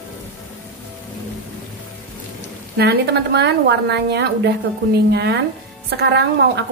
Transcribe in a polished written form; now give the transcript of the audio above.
Nah, ini teman-teman, warnanya udah kekuningan. Sekarang mau aku